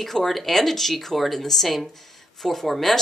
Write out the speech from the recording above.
Chord and a G chord in the same 4/4 measure.